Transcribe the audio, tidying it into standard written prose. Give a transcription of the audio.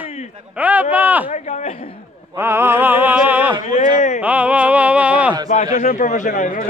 ¡Epa! Va, va, va, va, va, va. Va, va, va, va, va. Va, això són professionals, no?